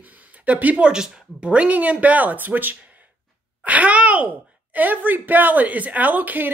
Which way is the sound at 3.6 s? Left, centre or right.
Right.